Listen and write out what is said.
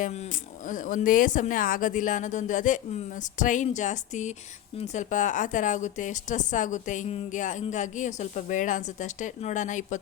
ಒಂದೇ ಸಮನೆ ಆಗೋದಿಲ್ಲ ಅನ್ನೋದೊಂದು, ಅದೇ ಸ್ಟ್ರೈನ್ ಜಾಸ್ತಿ ಸ್ವಲ್ಪ ಆ ಥರ ಆಗುತ್ತೆ, ಸ್ಟ್ರೆಸ್ ಆಗುತ್ತೆ. ಹಿಂಗಾಗಿ ಸ್ವಲ್ಪ ಬೇಡ ಅನಿಸುತ್ತೆ ಅಷ್ಟೇ. ನೋಡೋಣ.